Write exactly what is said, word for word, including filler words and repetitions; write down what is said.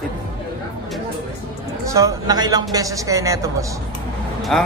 So, nakailang beses kayo neto, boss? Ang